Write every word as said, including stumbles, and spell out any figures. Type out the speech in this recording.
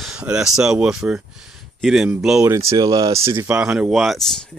of that subwoofer. He didn't blow it until uh, sixty-five hundred watts.